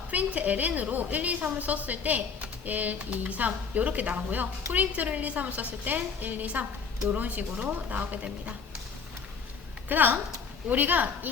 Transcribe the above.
println으로 1, 2, 3을 썼을 때 1, 2, 3 이렇게 나오고요. 프린트로 1, 2, 3을 썼을 땐 1, 2, 3 이런 식으로 나오게 됩니다. 그 다음 우리가 이